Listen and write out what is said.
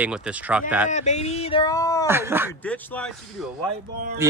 With this truck that. Yeah, baby, there are. You can do ditch lights, you can do a light bar.